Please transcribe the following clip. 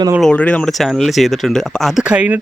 നമ്മൾ ഓൾറെഡി നമ്മുടെ ചാനലിൽ ചെയ്തിട്ടുണ്ട്. അപ്പോൾ അത് കഴിഞ്ഞിട്ട്.